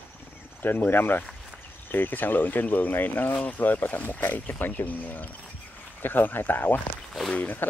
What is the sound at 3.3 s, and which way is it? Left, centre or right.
Speech, left.